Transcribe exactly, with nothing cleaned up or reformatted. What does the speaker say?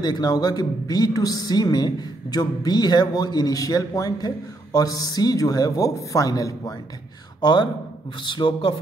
देखना होगा कि बी टू सी में जो बी है वो इनिशियल पॉइंट है और सी जो है वो फाइनल पॉइंट है, और स्लोप का।